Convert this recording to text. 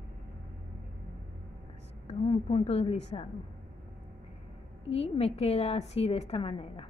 Con un punto deslizado. Y me queda así de esta manera.